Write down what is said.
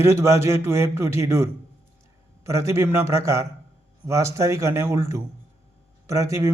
વિરુદ્ધ બાજુએ 2F2થી દૂર. પ્રતિબિંબનો પ્રકાર વાસ્તવિક અને ઉલટું. પ્રતિબિંબ.